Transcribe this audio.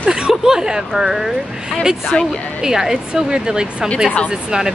Whatever. I haven't died yet. It's so weird that some places it's not a